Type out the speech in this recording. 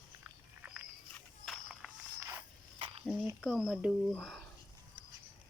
อันนี้ก็มาดู